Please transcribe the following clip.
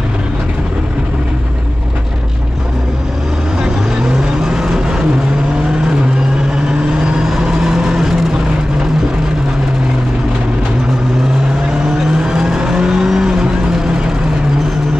(no speech)